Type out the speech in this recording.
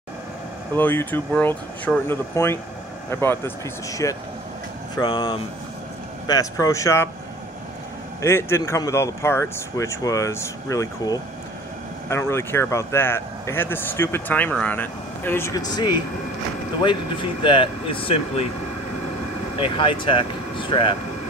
Hello YouTube world, short and to the point. I bought this piece of shit from Bass Pro Shop. It didn't come with all the parts, which was really cool. I don't really care about that. It had this stupid timer on it. And as you can see, the way to defeat that is simply a high-tech strap.